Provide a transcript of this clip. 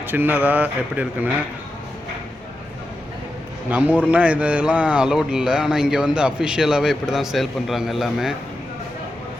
சின்னதாக எப்படி இருக்குன்னு. நம்ம ஊர்னால் இதெல்லாம் அலௌட் இல்லை. ஆனால் இங்கே வந்து அஃபிஷியலாகவே இப்படி தான் சேல் பண்ணுறாங்க எல்லாமே.